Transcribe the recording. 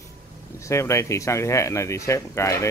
Xếp đây thì sang cái hệ này thì xếp cài đây.